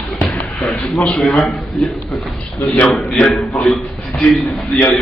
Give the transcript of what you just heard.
Так, відносно Я просто я.